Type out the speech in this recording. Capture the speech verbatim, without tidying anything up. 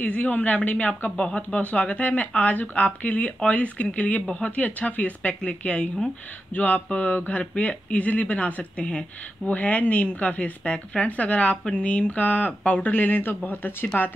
Easy home remedy में आपका बहुत बहुत स्वागत है। मैं आज आपके लिए ऑयली स्किन के लिए बहुत ही अच्छा फेस पैक लेके आई हूँ जो आप घर पे इजीली बना सकते हैं। वो है नीम का face pack. Friends, अगर आप नीम का पाउडर ले लें तो बहुत अच्छी बात है।